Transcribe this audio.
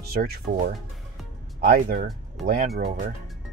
Search for either Land Rover.